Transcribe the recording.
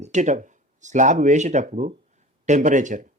Slab వేసేటప్పుడు temperature.